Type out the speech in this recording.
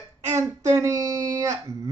Anthony